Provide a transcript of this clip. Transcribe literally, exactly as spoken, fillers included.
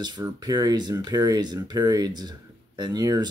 For periods and periods and periods and years.